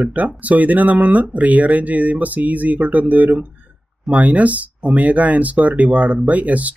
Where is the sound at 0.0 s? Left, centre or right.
Right.